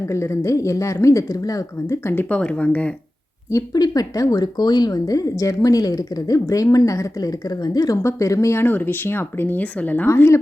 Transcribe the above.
இருந்து எல்லாருமே இந்த திருவிழாவுக்கு வந்து கண்டிப்பாக வருவாங்க. இப்படிப்பட்ட ஒரு கோயில் வந்து ஜெர்மனியில் இருக்கிறது, பிரேமன் நகரத்தில் இருக்கிறது வந்து ரொம்ப பெருமையான ஒரு விஷயம் அப்படின்னே சொல்லலாம். ஆங்கில.